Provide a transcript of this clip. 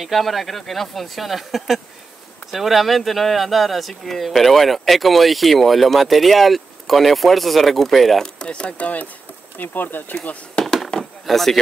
Mi cámara creo que no funciona. Seguramente no debe andar, así que... Bueno. Pero bueno, es como dijimos, lo material con esfuerzo se recupera. Exactamente. No importa, chicos. Así que